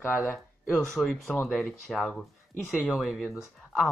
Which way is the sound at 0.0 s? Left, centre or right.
Left.